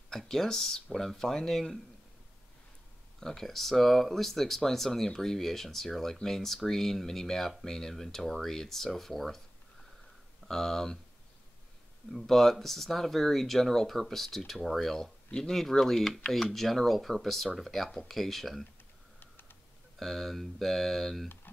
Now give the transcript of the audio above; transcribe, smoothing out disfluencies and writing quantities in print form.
I guess what I'm finding... Okay, so at least they explain some of the abbreviations here, like main screen, minimap, main inventory, and so forth. But this is not a very general purpose tutorial. You'd need really a general purpose sort of application. And then